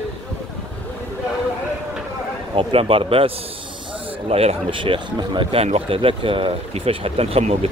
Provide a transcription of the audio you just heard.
En plein Barbès. الله يرحم الشيخ مهما كان الوقت هذاك، كيفاش حتى نخمو.